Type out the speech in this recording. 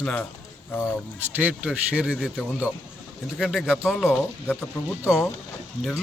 State share ఏదైతే ఉందో, ఎందుకంటే గతంలో గత ప్రభుత్వం.